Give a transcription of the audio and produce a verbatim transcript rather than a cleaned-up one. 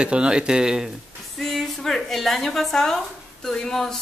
Esto, ¿no? Este... Sí, súper. El año pasado tuvimos.